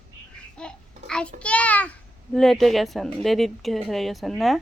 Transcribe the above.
আজকে লেটে গেছেন, দেরি হয়ে গেছেন না?